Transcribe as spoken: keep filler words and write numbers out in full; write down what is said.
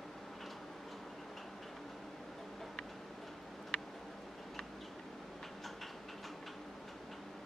(no speech)